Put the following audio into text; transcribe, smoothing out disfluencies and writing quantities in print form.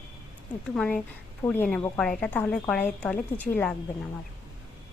একটু মানে পুড়িয়ে নেব কড়াইটা, তাহলে কড়াইয়ের তলে কিছুই লাগবে না আমার।